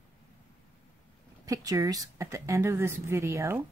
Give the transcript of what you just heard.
pictures at the end of this video.